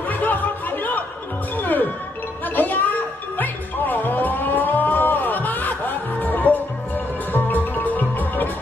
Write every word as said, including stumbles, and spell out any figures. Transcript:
ให้ด้วยเขาใครไม่รู้ นาตยาเฮ้ย อ๋อ อาบา